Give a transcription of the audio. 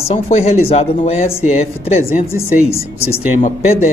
Ação foi realizada no ESF 306, sistema